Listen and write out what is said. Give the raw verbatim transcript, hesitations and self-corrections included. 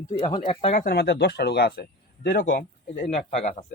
কিন্তু এখন একটা গাছের মধ্যে দশটা রোগা আছে, যেরকম এই যে একটা গাছ আছে।